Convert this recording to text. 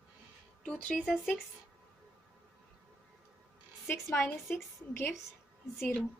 2 3s are 6. 6 minus 6 gives 0.